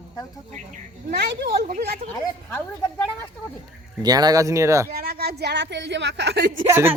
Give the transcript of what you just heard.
নাই কি ওলকপি গাছ? আরে ঠাউরে গাছ গাড়া গাছটা কোথায়? গেঁড়া গাছ নিয়ে এরা। জেড়া গাছ, জেড়া তেল যে মাখা হয়েছে। সেটা।